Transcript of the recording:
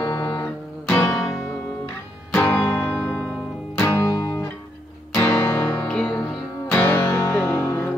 Give you everything.